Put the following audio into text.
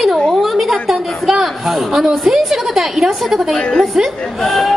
の大雨だったんですが、選手の方いらっしゃった方います？